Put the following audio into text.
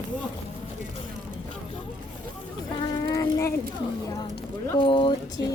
산에 피어 꽃이.